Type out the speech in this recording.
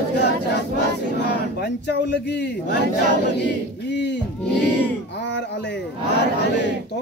ᱵᱟᱧᱪᱟᱣ ᱞᱟᱹᱜᱤᱫ ᱤᱧ ᱟᱨ ᱟᱞᱮ।